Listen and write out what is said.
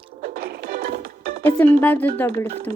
Jestem bardzo dobry w tą.